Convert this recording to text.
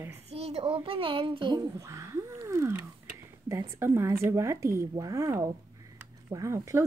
See the open engine. Oh, wow. That's a Maserati. Wow. Wow. Close.